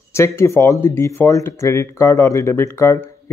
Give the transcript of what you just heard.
Check if all the default credit card or the debit card